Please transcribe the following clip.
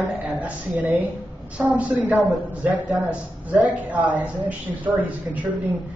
At SCNA. So I'm sitting down with Zach Dennis. Zach has an interesting story. He's contributing